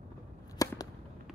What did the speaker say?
(no speech)